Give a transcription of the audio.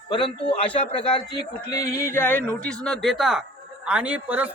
परंतु अशा प्रकारची कुठलीही जी आहे नोटीस न देता आणि परस्पर.